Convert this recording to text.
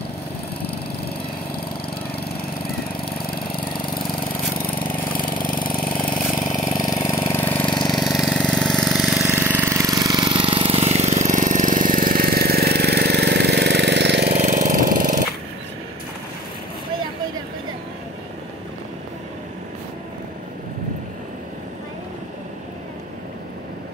কই যা, কই যা, কই যা।